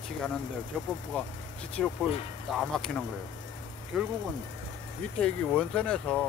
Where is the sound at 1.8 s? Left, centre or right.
Centre.